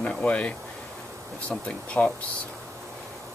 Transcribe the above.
That way, if something pops,